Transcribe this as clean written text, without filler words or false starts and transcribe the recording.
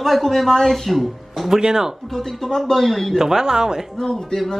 Não vai comer mais, tio. Por que não? Porque eu tenho que tomar banho ainda. Então vai lá, ué. Não, não tem nada.